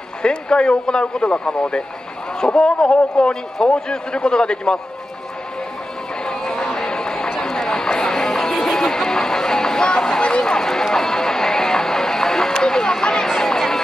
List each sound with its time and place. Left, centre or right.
0.2 s a man's voice: left
1.2 s a man's voice: left
6.2 s a sound: left
7.3 s music: left